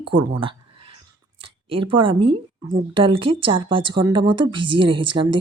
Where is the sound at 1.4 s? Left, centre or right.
Right.